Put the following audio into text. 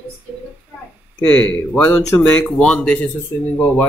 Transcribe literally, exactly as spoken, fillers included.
Just give it a try. 오케이. Why don't you make one 대신 쓸 수 있는 거. Why